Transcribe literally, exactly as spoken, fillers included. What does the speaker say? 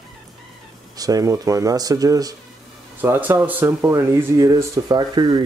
Same with my messages. So that's how simple and easy it is to factory